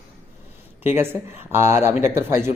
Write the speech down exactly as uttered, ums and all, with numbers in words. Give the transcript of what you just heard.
ঠিক আছে। আর আমি ডাক্তার ফাইজুল।